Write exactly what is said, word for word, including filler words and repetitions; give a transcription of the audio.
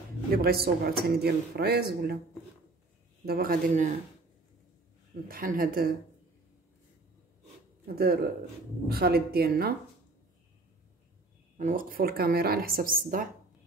اللي بغى يصوب عاوتاني ديال ال fraise ولا. دابا غادي نطحن هذا هذا الخليط ديالنا. نوقفوا الكاميرا على حسب الصداع.